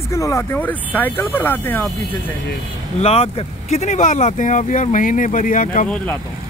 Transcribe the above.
Kilo लाते हैं और इस साइकिल पर लाते हैं आप पीछे से लाद कर। कितनी बार लाते हैं आप यार, महीने भर या कब? रोज लाता हूँ।